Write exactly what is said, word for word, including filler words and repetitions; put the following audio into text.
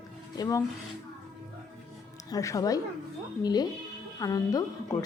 এবং আর সবাই মিলে আনন্দ করছে।